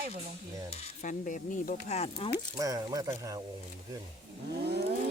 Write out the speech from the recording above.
แม่น ฝันแบบนี้บ่พลาดเอ้า มาตั้งห้าองค์เมื่อคืน